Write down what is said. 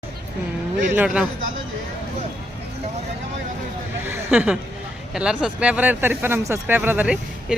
ಇಲ್ಲಿ ನೋಡ್ರಿ, ನಾವು ಎಲ್ಲರೂ ಸಬ್ಸ್ಕ್ರೈಬರ್ ಇರ್ತಾರಿಪ್ಪ, ನಮ್ಮ ಸಬ್ಸ್ಕ್ರೈಬರ್ ಅದಾರ ರೀ.